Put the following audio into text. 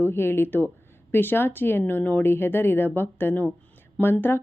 ಹೇಳಿತು. ಪಿಶಾಚಿಯನ್ನು ನೋಡಿ ಹೆದರಿದ ಭಕ್ತನು.